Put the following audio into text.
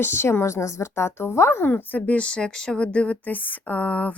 Ще можна звертати увагу, ну це більше, якщо ви дивитесь в